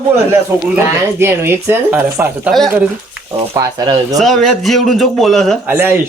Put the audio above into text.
બોલે છે લે છોકરું તો. તાણે જેનું એક છે ને. અરે પાછળ તાપણું કર્યું. ઓ, પાછળ હવે જો. સર વેત જેવડું જોક બોલે છે. અલ્યા.